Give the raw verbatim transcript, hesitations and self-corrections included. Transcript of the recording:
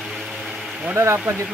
Order आपका जितना।